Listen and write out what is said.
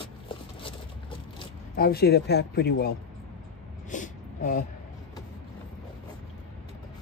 Obviously, they're packed pretty well.